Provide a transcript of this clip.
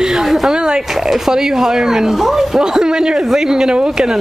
I'm going to follow you home and when you're asleep, I'm going to walk in and.